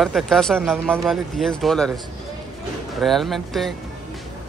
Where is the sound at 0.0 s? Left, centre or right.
Centre.